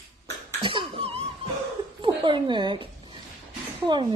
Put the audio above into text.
Poor Nick. Poor Nick.